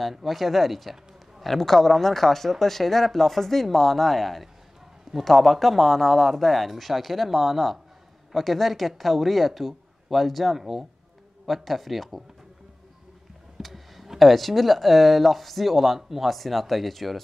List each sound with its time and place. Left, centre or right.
0.1 s speech: centre
10.6 s speech: centre
11.4 s speech: centre
13.6 s a sound: centre
14.0 s speech: centre